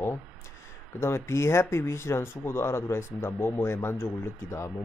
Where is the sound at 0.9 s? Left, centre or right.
Left.